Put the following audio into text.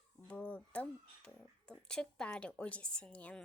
Buldum, buldum. Çık bari ojesinin yanına.